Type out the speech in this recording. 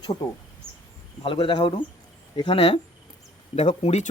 ছোট, ভালো করে দেখা উঠু। এখানে দেখো কুঁড়ি।